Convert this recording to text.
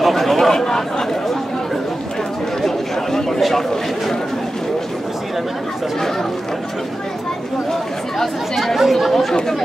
Sieht aus, als wäre.